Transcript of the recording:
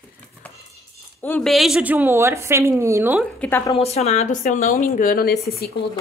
Um Beijo de Humor feminino, que tá promocionado, se eu não me engano, nesse ciclo.